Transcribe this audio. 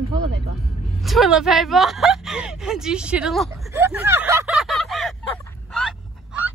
Toilet paper. Toilet paper? Do you shit a lot?